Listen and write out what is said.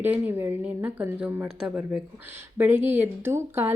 Day ನೀವು ಎಳ್ನೀರನ್ನ consume ಮಾಡ್ತಾ ಬರಬೇಕು. ಬೆಳಗ್ಗೆ ಎದ್ದು ಖಾಲಿ.